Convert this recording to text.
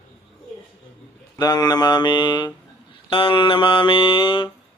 Buddhaṃ namāmi. Buddhaṃ namāmi.